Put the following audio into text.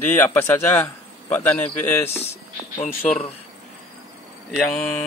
Jadi apa saja Pak Tani BS unsur yang